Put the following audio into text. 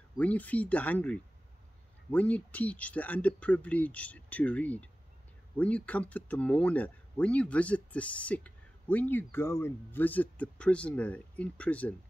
When you feed the hungry, when you teach the underprivileged to read, when you comfort the mourner, when you visit the sick, when you go and visit the prisoner in prison.